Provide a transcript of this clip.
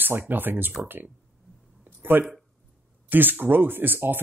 Like nothing is working. But this growth is often